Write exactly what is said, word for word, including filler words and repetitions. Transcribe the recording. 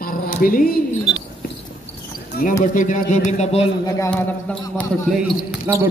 Traveling. Number thirty-nine dribbling the ball. Naghahanap ng master play. Number